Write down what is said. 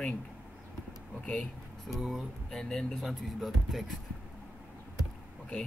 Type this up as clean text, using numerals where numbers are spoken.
Okay, so and then this one is dot text. Okay.